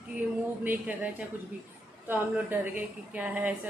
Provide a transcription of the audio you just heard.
कि मूव नहीं कर रहा है चाहे कुछ भी। तो हम लोग डर गए कि क्या है ऐसा।